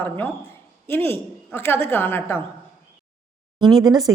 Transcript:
പറഞ്ഞു. ഇനി ഒക്കെ അത് കാണാം കേട്ടോ. ഇനി ഇതിന്റെ.